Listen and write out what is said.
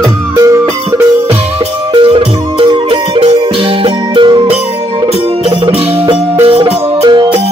(no speech)